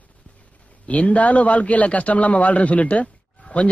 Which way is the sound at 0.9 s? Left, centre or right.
Left.